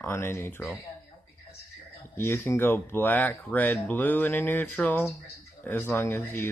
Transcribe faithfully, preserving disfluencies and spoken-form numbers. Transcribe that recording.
On a neutral. You can go black, red, blue in a neutral as long as you